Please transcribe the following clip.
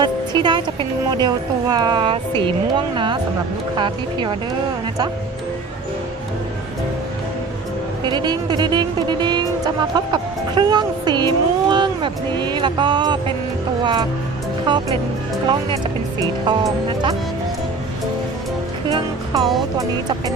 ที่ได้จะเป็นโมเดลตัวสีม่วงนะสำหรับลูกค้าที่ pre-order นะจ๊ะ ดิดิ้งดิดิ้งดิดิ้งจะมาพบกับเครื่องสีม่วงแบบนี้แล้วก็เป็นตัวครอบเลนส์กล้องเนี่ยจะเป็นสีทองนะจ๊ะ เครื่องเขาตัวนี้จะเป็น